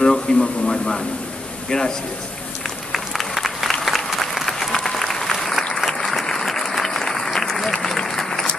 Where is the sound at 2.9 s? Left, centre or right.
Centre.